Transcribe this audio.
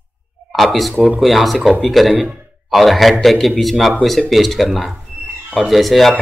आप इस कोड को यहाँ से कॉपी करेंगे और हेड टैग के बीच में आपको इसे पेस्ट करना है। और जैसे आप